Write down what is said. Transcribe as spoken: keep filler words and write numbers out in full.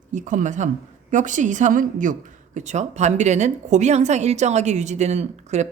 이, 삼. 역시 이, 삼은 육. 그렇죠? 반비례는 곱이 항상 일정하게 유지되는 그래프.